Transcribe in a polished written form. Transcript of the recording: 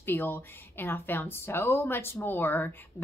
Spiel, and I found so much more.